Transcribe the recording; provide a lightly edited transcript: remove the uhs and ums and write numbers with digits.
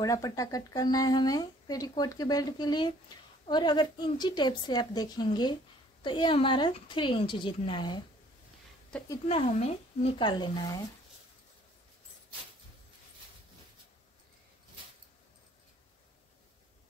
चौड़ा पट्टा कट करना है हमें पेटीकोट के बेल्ट के लिए। और अगर इंची टेप से आप देखेंगे तो ये हमारा 3 इंच जितना है, तो इतना हमें निकाल लेना है।